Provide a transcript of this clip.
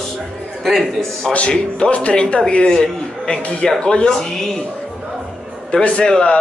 30. Ah, sí, 2.30 vive en Quillacollo. Sí. Debe ser la